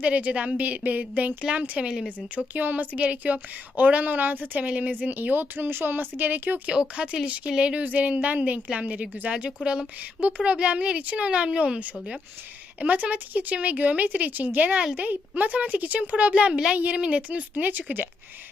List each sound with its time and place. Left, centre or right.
0.0 s speech: right
1.8 s speech: centre
2.5 s a woman's voice: right
3.0 s a woman's voice: right
6.7 s speech: right
7.8 s speech: right
12.8 s speech: right
16.5 s speech: centre
16.7 s speech: right
17.5 s a woman's voice: right